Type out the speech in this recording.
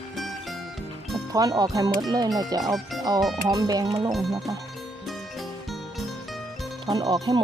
ถอนออกให้หมดเลย เราจะเอาหอมแบงมาลงนะคะ ถอนออกให้หมด